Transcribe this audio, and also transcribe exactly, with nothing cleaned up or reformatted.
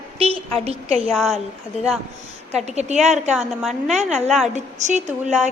கட்டி அடிக்கையால், அதுதான் கட்டி கட்டியாக இருக்க அந்த மண்ணை நல்லா அடித்து தூளாக்கி.